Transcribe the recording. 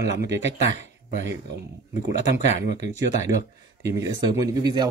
Lắm cái cách tải và mình cũng đã tham khảo nhưng mà chưa tải được, thì mình sẽ sớm có những cái video.